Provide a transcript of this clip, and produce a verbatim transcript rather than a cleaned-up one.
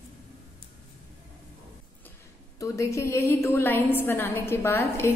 तो देखिए यही दो लाइंस बनाने के बाद एक।